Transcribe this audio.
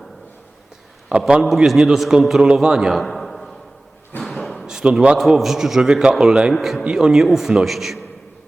A Pan Bóg jest nie do skontrolowania. Stąd łatwo w życiu człowieka o lęk i o nieufność.